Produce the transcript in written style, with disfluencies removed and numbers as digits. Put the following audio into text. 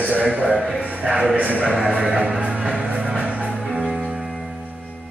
Se ven, pues es algo que siempre tenemos en cuenta.